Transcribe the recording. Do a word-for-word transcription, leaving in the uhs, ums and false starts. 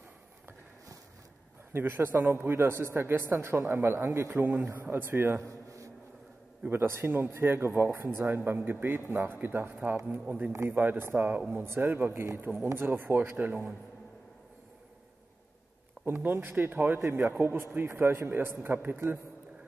Liebe Schwestern und Brüder, es ist ja gestern schon einmal angeklungen, als wir über das Hin- und Hergeworfensein beim Gebet nachgedacht haben und inwieweit es da um uns selber geht, um unsere Vorstellungen. Und nun steht heute im Jakobusbrief gleich im ersten Kapitel: